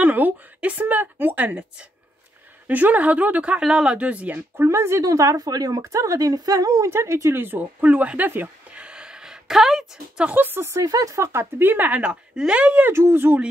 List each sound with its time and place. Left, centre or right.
0.0 s speech: right
4.6 s speech: right
7.8 s speech: centre
8.3 s a sound: right
10.3 s speech: right
12.9 s speech: right